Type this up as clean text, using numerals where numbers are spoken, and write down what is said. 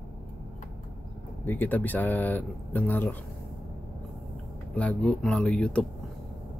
Jadi kita bisa dengar lagu melalui YouTube.